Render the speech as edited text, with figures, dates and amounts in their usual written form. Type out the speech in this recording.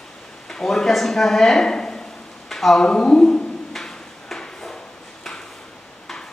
और क्या सीखा है? औ।